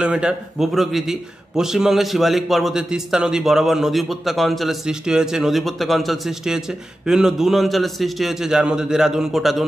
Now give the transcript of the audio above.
Kilometre. ভূপ্রকৃতি: পশ্চিমবঙ্গের শিবালিক পর্বতে তিস্তা নদী বরাবর নদী উপত্যকা অঞ্চলের সৃষ্টি হয়েছে, নদী উপত্যকা অঞ্চল সৃষ্টি হয়েছে, বিভিন্ন দুন অঞ্চলের সৃষ্টি হয়েছে, যার মধ্যে দেরাদুন, কোটাদুন,